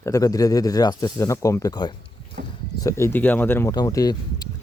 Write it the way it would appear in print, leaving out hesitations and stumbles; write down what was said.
যাতে করে ধীরে ধীরে ধীরে ধীরে আস্তে আস্তে যেন কমপ্লিট হয়। সো এইদিকে আমাদের মোটামুটি।